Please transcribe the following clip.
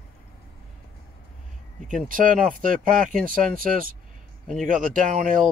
You can turn off the parking sensors, and you've got the downhill